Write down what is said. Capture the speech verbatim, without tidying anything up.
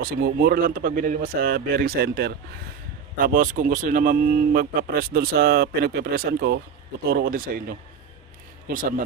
Kasi mura lang ito pag binili mo sa bearing center. Tapos kung gusto niyo naman magpa-press doon sa pinagpe-pressan ko, tuturo ko din sa inyo kung saan.